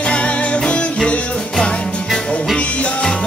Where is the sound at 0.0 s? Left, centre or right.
Left.